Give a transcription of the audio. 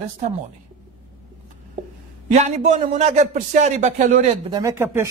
بارستە مۆڵی. یعنی بۆ نمونە گەر پرسیاری بەکەلۆرێت بدەمێ کە پێش.